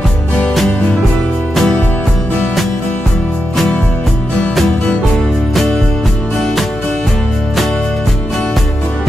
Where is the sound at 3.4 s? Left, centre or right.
Centre.